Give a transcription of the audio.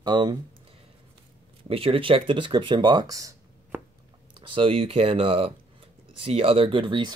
Make sure to check the description box so you can see other good resources.